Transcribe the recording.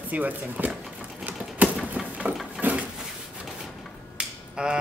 See what's in here.